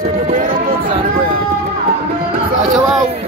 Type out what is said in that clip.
Sané Boyar. Aca waaw.